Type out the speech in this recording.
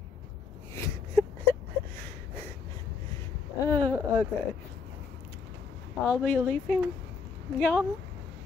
Okay. I'll be leaving, y'all.